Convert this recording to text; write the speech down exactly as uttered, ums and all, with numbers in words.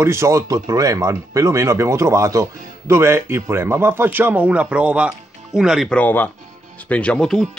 Risolto il problema, perlomeno abbiamo trovato dov'è il problema, ma facciamo una prova, una riprova. Spengiamo tutto.